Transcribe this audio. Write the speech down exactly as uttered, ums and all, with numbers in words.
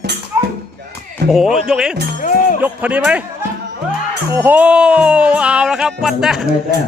โอ้โห ยกเอง ยกพอดีไหม โอ้โห เอาละครับวัดแต้ม ได้แต้ม.